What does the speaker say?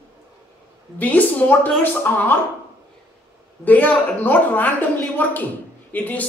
These motors are not randomly working. It is